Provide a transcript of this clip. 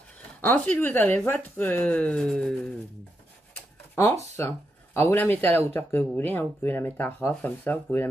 Ensuite, vous avez votre anse. Alors, vous la mettez à la hauteur que vous voulez, hein. Vous pouvez la mettre à ras comme ça, vous pouvez la